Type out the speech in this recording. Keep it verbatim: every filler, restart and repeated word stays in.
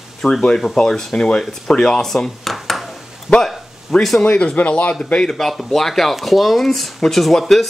Three blade propellers. Anyway, it's pretty awesome. But recently there's been a lot of debate about the Blackout clones, which is what this